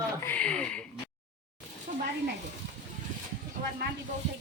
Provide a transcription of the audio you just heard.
તો બારી ના જાય. અવાજ માંદી બહુ થઈ.